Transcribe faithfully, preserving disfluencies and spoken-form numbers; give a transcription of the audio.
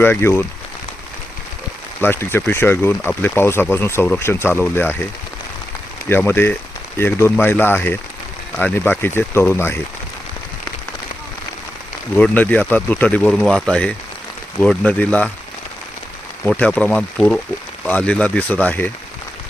घेऊन, प्लास्टिकच्या पिशव्या घेऊन आपले पावसापासून संरक्षण चालवले आहे. यामध्ये एक दोन महिला आहेत आणि बाकीचे तरुण आहेत. घोड नदी आता दुथडी भरून वाहत आहे. घोड नदीला मोठ्या प्रमाणात पूर आलेला दिसत आहे.